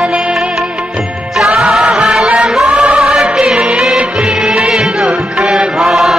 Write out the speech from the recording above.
चाहल मोटी की दुख।